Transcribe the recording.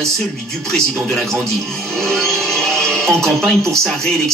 Celui du président de la Grande Île. En campagne pour sa réélection.